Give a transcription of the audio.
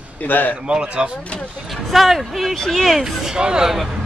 There, Molotov. So, here she is.